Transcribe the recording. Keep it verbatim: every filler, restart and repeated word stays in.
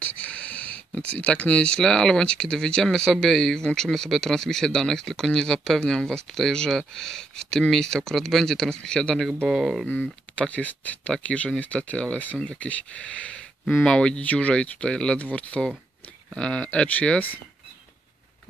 Więc i tak nieźle, ale w momencie, kiedy wyjdziemy sobie i włączymy sobie transmisję danych, tylko nie zapewniam Was tutaj, że w tym miejscu akurat będzie transmisja danych, bo fakt jest taki, że niestety, ale jestem w jakiejś małej dziurze i tutaj ledwo co Edge jest.